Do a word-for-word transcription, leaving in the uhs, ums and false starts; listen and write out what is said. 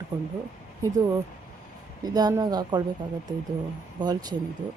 ಇಟ್ಕೊಂಡು ಇದು ನಿಧಾನವಾಗಿ ಹಾಕ್ಕೊಳ್ಬೇಕಾಗತ್ತೆ. ಇದು ಬಾಲ್ ಚೈನ್ ಇದು.